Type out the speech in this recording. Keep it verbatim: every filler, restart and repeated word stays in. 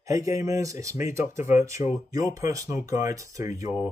Hey gamers, it's me, Doctor Virtual, your personal guide through your